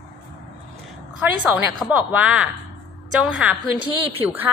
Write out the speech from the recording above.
ข้อที่2เนี่ยเขาบอกว่า จงหาพื้นที่ผิวข้